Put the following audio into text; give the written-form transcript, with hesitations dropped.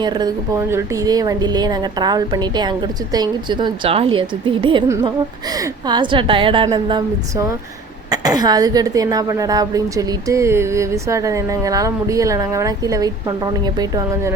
ஏறுறதுக்கு போவோம்னு சொல்லிட்டு இதே வண்டியிலேயே நாங்கள் ட்ராவல் பண்ணிகிட்டே அங்கிட்டு சுற்ற இங்கிட்டு சுத்தம் ஜாலியாக சுற்றிக்கிட்டே இருந்தோம். லாஸ்ட்டாக டயர்டானது தான் மிச்சம். அதுக்கடுத்து என்ன பண்ணடா அப்படின்னு சொல்லிட்டு விஸ்வாட்டன் எங்களால் முடியலை, நாங்கள் வேணால் கீழே வெயிட் பண்ணுறோம், நீங்கள் போயிட்டு வாங்கன்னு.